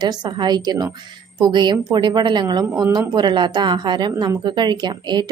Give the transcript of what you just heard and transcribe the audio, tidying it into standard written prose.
സഹായിക്കുന്നു. പുകയും പൊടിപടലങ്ങളും ഒന്നും പുരളാത്ത ആഹാരം നമുക്ക് കഴിക്കാം.